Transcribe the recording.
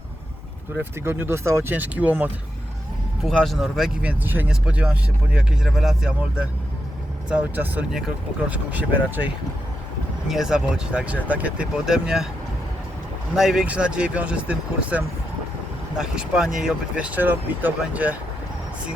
Które w tygodniu dostało ciężki łomot w Pucharze Norwegii, więc dzisiaj nie spodziewam się po niej jakiejś rewelacji, a Molde cały czas solidnie krok po kroczku u siebie raczej nie zawodzi. Także takie typy ode mnie. Największe nadzieje wiążę z tym kursem na Hiszpanię i obydwie strzelą i to będzie.